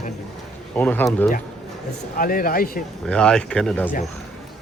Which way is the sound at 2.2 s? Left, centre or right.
Left.